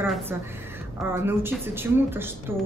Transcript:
Научиться чему-то, что